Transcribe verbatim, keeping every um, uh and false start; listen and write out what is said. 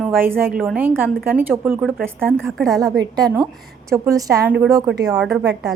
వైజాగ్లోనే. ఇంకా అందుకని చెప్పులు కూడా ప్రస్తుతానికి అక్కడ అలా పెట్టాను. చెప్పుల స్టాండ్ కూడా ఒకటి ఆర్డర్ పెట్టాలి.